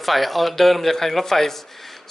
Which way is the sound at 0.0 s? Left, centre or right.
Centre.